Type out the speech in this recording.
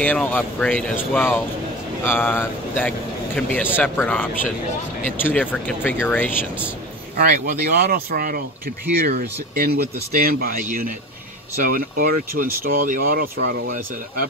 Panel upgrade as well, that can be a separate option in two different configurations. All right, well, the autothrottle computer is in with the standby unit. So in order to install the autothrottle as an